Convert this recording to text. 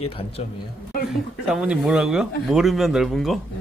단점이에요. 사모님 뭐라고요? 모르면 넓은 거?